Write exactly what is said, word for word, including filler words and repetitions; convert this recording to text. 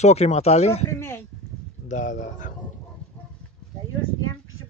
Socrii matale? Socrii mei. Da, da, da. Dar eu știam că și